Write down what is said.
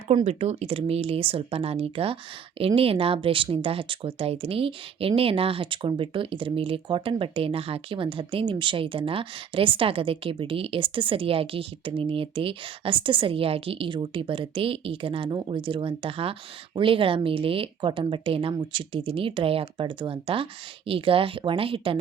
ಮಾಡ್ಕೊಂಡ್ಬಿಟ್ಟು ಇದ್ರ ಮೇಲೆ ಸ್ವಲ್ಪ ನಾನೀಗ ಎಣ್ಣೆಯನ್ನು ಬ್ರಷ್ನಿಂದ ಹಚ್ಕೊಳ್ತಾ ಇದ್ದೀನಿ. ಎಣ್ಣೆಯನ್ನು ಹಚ್ಕೊಂಡ್ಬಿಟ್ಟು ಇದ್ರ ಮೇಲೆ ಕಾಟನ್ ಬಟ್ಟೆಯನ್ನು ಹಾಕಿ ಒಂದು 15 ನಿಮಿಷ ಇದನ್ನು ರೆಸ್ಟ್ ಆಗೋದಕ್ಕೆ ಬಿಡಿ. ಎಷ್ಟು ಸರಿಯಾಗಿ ಹಿಟ್ಟು ನೆನೆಯುತ್ತೆ ಅಷ್ಟು ಸರಿಯಾಗಿ ಈ ರೋಟಿ ಬರುತ್ತೆ. ಈಗ ನಾನು ಉಳಿದಿರುವಂತಹ ಉಳ್ಳೆಗಳ ಮೇಲೆ ಕಾಟನ್ ಬಟ್ಟೆಯನ್ನು ಮುಚ್ಚಿಟ್ಟಿದ್ದೀನಿ, ಡ್ರೈ ಆಗಬಾರ್ದು ಅಂತ. ಈಗ ಒಣ ಹಿಟ್ಟನ್ನು.